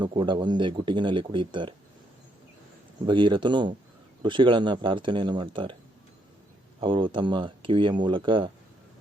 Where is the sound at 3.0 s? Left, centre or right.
Centre.